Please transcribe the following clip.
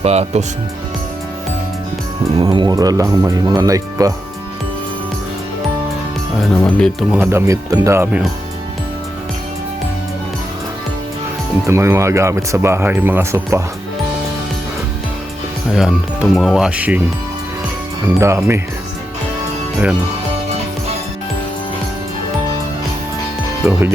Sapatos. Mga mura lang, may mga Nike pa. Ayan naman dito mga damit, ang dami oh. Ito may mga gamit sa bahay, mga sopa. Ayan, itong mga washing. Ang dami. Ayan oh. So,